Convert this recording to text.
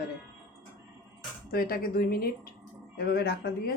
তো এটাকে 2 মিনিট এভাবে ঢাকনা দিয়ে।